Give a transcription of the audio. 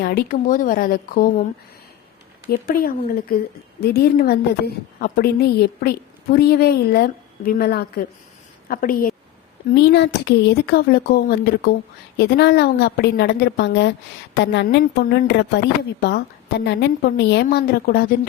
அடிக்கும்போது வராத கோபம் எப்படி அவங்களுக்கு திடீர்னு வந்தது அப்படின்னு எப்படி புரியவே இல்லை விமலாக்கு. அப்படி மீனாட்சிக்கு எதுக்கு அவ்வளோ கோவம் வந்திருக்கும்? எதனால் அவங்க அப்படி நடந்திருப்பாங்க? தன் அண்ணன் பொண்ணுன்ற பரிதவிப்பா, தன் அண்ணன் பொண்ணு ஏமாந்துடக்கூடாதுன்ற.